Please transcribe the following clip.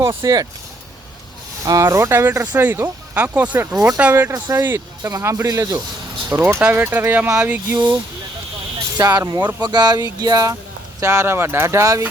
Set rotavator સહિત હો, આખો સેટ રોટાવેટર સહિત, તમે સાંભળી લેજો. રોટાવેટર એમાં આવી ગયું, ચાર મોરપગા આવી ગયા, ચાર આવા દાઢા આવી.